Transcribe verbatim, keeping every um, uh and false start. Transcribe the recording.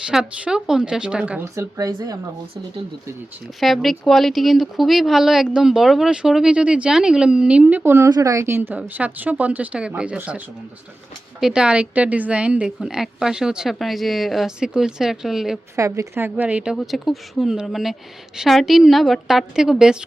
সাতশো পঞ্চাশ টাকা। হোলসেল প্রাইসে আমরা হোলসেল রিটেল দুটো দিচ্ছি। ফ্যাব্রিক কোয়ালিটি কিন্তু খুবই ভালো, একদম বড় বড় শোরুমে যদি যান এগুলো নিম্নে পনেরোশো টাকায় কিনতে হবে, সাতশো পঞ্চাশ টাকায় পেয়ে যাচ্ছে। সাতশো পঞ্চাশ টাকা। এটা আরেকটা ডিজাইন দেখুন, এক পাশে হচ্ছে আপনার এই যে সিকোয়েন্সের একটা ফ্যাব্রিক থাকবে, আর এটা হচ্ছে খুব সুন্দর, মানে শার্টিন না বাট তার থেকেও বেস্ট।